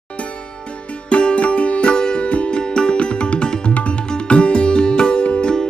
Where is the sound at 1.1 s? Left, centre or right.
Left.